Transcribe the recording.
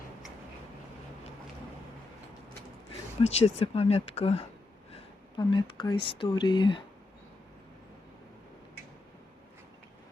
Бачите, це пам'ятка історії.